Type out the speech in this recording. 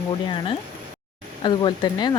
കൂടിയാണ്. അതുപോലെ തന്നെ.